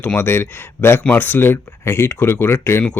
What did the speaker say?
তোমাদের back মার্সেলের hit করে করে ট্রেন।